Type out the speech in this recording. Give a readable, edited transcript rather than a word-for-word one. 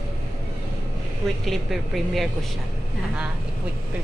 Quickly premiere ko siya. Aha, quick.